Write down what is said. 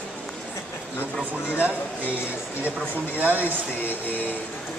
Y de profundidad.